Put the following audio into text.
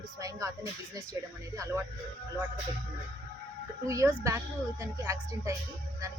స్వయంగా అతనే బిజినెస్ చేయడం అనేది అలవాటుగా పెట్టుకున్నాడు. ఒక 2 ఇయర్స్ బ్యాక్ ఇతనికి యాక్సిడెంట్ అయింది. దానికి.